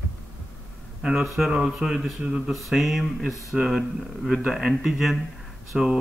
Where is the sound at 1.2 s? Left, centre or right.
Centre.